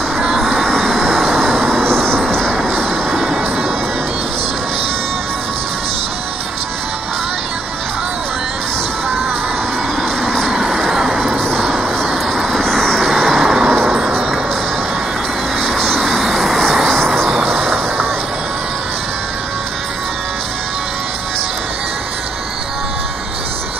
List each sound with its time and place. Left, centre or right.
0.4 s vehicle: centre
1.8 s music: left
3.2 s music: centre
10.7 s music: centre
12.5 s vehicle: centre
13.0 s vehicle: centre
13.3 s music: centre
15.6 s vehicle: centre
16.0 s vehicle: centre
16.9 s music: centre